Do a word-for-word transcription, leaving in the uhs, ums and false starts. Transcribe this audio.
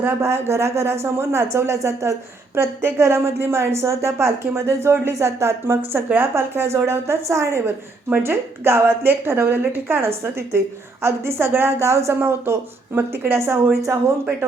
घरा घराघरासमोर नाचवल्या जातात. प्रत्येक घरामधली माणसं त्या पालखीमध्ये जोडली जातात. मग सगळ्या पालख्या जोड्या होतात सहाणेवर, म्हणजे गावातले एक ठरवलेलं ठिकाण असतं तिथे. अगदी सगळा गाव जमा होतो. मग तिकडे असा होळीचा होम पेटव.